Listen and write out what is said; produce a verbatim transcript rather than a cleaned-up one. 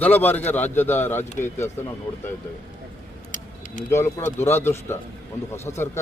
ಮೊದಲ ಬಾರಿಗೆ ರಾಜ್ಯದ ರಾಜಕೀಯ ಇತಿಹಾಸ ನಾವು ನೋಡ್ತಾ ಇದ್ದೇವೆ. ನಿಜವಾಗ್ಲೂ ಕೂಡ ದುರಾದೃಷ್ಟ, ಒಂದು ಹೊಸ ಸರ್ಕಾರ.